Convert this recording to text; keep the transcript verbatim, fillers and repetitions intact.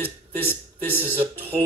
This, this is a